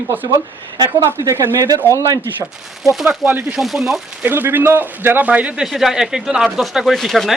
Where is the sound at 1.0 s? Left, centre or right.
Right.